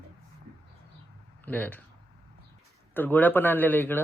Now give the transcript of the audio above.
बर, तर गोळ्या पण आणलेल्या इकडं.